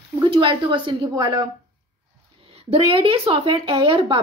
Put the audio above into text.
നമുക്ക് 12th ക്വസ്റ്റ്യനിലേക്ക് പോവാലോ. The radius of an air bubble.